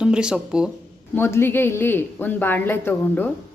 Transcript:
ಕೊತ್ತಂಬರಿ ಸೊಪ್ಪು. ಮೊದಲಿಗೆ ಇಲ್ಲಿ ಒಂದು ಬಾಣಲೆ ತಗೊಂಡು.